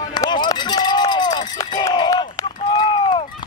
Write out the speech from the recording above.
Watch the ball! Watch the ball! Watch the ball!